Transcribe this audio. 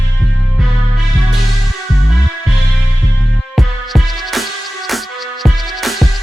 (no speech)